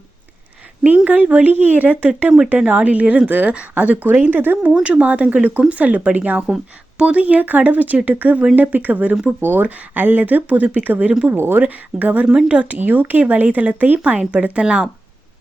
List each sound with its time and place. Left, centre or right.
1.0 s speech: right
4.7 s speech: right
11.3 s speech: right
11.6 s speech: right
14.6 s speech: centre